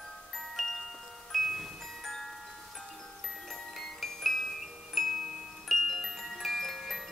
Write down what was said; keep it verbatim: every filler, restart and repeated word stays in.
(no speech)